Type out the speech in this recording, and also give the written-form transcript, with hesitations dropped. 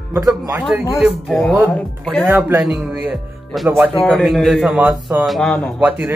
मतलब मास्टर के लिए बहुत बढ़िया प्लानिंग हुई है। मतलब वाती कमिंग जैसा मास सॉन्ग, वाती।